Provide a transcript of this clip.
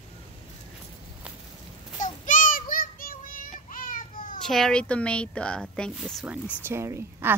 The best whoop-de-whoop ever. Cherry tomato. I think this one is cherry.